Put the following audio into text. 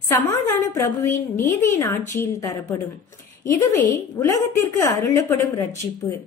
சமாதான பிரபுவின் நீதியின் ஆட்சியில் தரப்படும். இதுவே உலகத்திற்கு அருளப்படும் ரட்சிப்பு.